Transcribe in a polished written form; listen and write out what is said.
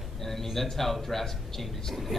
And I mean, that's how drastic changes can happen.